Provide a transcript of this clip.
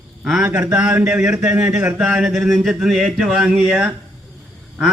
ആ കർത്താവിന്റെ ഉയർത്തെഴുന്നേറ്റ് കർത്താവിനെ തിരുനെഞ്ചത്തുനിന്ന് ഏറ്റുവാങ്ങിയ.